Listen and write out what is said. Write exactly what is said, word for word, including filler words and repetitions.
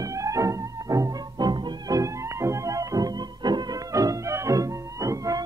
(no speech)